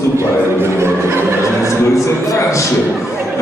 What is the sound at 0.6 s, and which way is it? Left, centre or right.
Speech, right.